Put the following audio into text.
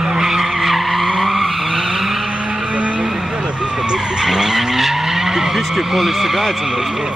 Tik biškį kol įsigazina.